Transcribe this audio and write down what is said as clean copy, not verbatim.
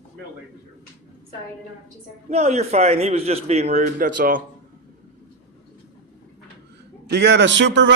Sorry to interrupt you, sir. No, you're fine. He was just being rude, that's all. You got a supervisor?